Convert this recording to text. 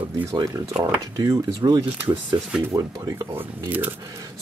These lanyards are to do is really just to assist me when putting on gear.